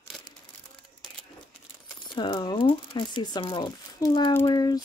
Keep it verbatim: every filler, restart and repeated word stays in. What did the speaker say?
So I see some rolled flowers.